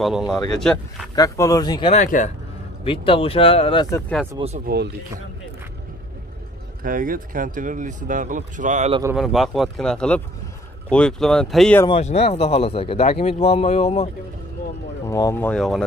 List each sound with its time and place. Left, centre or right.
0.0 s speech: centre
1.1 s speech: centre
3.9 s speech: centre
4.7 s speech: right
6.8 s speech: right
9.1 s speech: centre
11.8 s speech: left
15.0 s speech: centre